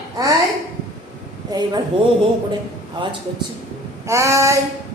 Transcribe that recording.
এই এইবার হো হো করে আওয়াজ করছে। এই।